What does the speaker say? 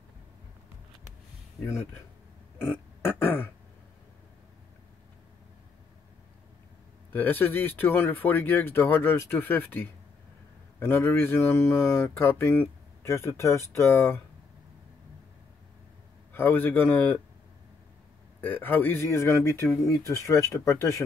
unit. The SSD is 240 gigs, the hard drive is 250. Another reason I'm copying, just to test how easy is gonna be to me to stretch the partition.